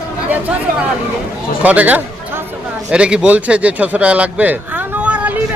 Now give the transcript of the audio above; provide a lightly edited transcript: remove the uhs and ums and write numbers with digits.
600 টাকা নিবে। ক টাকা? 600 টাকা। এটা কি বলছে যে 600 টাকা লাগবে? আনোয়ার।